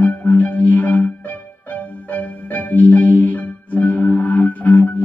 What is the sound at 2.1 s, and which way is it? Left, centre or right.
Music, left.